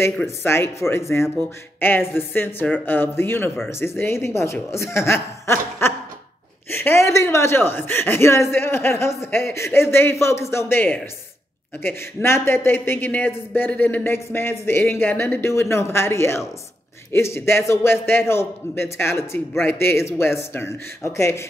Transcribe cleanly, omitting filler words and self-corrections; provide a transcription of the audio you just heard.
Sacred site, for example, as the center of the universe. Is there anything about yours? Anything about yours? You understand what I'm saying? They focused on theirs. Okay, not that they thinking theirs is better than the next man's. It ain't got nothing to do with nobody else. That whole mentality right there is Western. Okay.